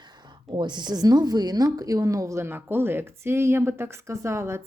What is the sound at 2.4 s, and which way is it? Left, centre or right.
Speech, right.